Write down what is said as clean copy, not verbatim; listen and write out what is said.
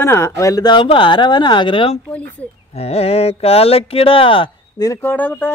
വലുതാവുമ്പോ ആരാവാൻ ആഗ്രഹം? പോലീസ്. കലക്കിടാ. നിനക്കോടാ കുട്ടാ?